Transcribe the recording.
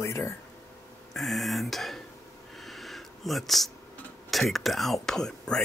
Later, and let's take the output right.